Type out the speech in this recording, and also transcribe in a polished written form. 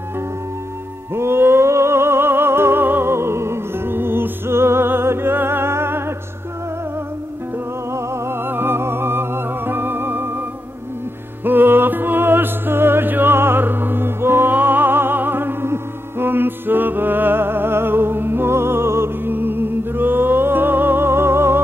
Els ocellets cantant a festejar-lo van amb sa veu melindrosa.